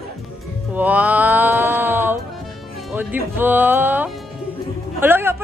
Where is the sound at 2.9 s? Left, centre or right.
Centre.